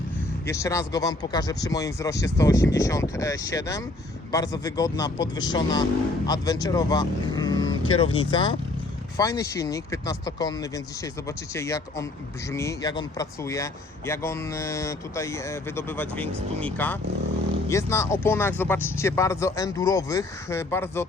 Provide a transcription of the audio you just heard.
Jeszcze raz go Wam pokażę przy moim wzroście 187. Bardzo wygodna, podwyższona, adventure'owa kierownica. Fajny silnik, 15-konny, więc dzisiaj zobaczycie, jak on brzmi, jak on pracuje, jak on tutaj wydobywa dźwięk z tłumika. Jest na oponach, zobaczcie, bardzo endurowych, bardzo